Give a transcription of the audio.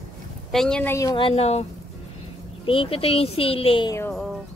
Tignan na yung ano. Tingin ko to yung sili. Oo.